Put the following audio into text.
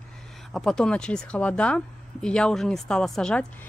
А потом начались холода, и я уже не стала сажать.